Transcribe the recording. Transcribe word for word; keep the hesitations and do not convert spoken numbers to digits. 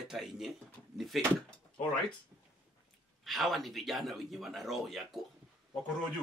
Yenye ni fake. All right. Hawa ni vijana wenye wana roho yako. Wako roho juu.